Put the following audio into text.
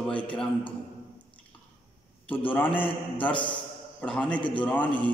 किराम को। तो दौरान दर्स पढ़ाने के दौरान ही।